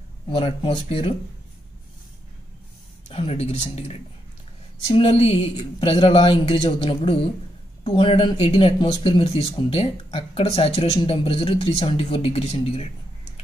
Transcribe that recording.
1 atmosphere, 100 degree centigrade. Similarly pressure అలా increase అవుతున్నప్పుడు 218 atmosphere మీరు తీసుకుంటే అక్కడ saturation temperature 374 degree centigrade.